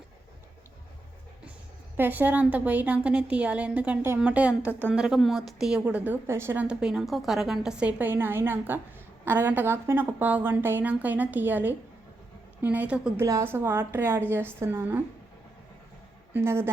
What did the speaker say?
Pressure అంతా పోయినాకనే తీయాలి, ఎందుకంటే ఎమ్మటే అంత తొందరగా మూత తీయకూడదు. ప్రెషర్ అంతా పోయినాక ఒక అరగంట సేపు అయినాక, అరగంట కాకపోయినా ఒక పావు గంట అయినాక అయినా తీయాలి. నేనైతే ఒక glass water add చేస్తున్నాను. ఇందాక.